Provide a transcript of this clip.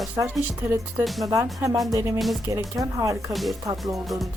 Hiç tereddüt etmeden hemen denemeniz gereken harika bir tatlı olduğunu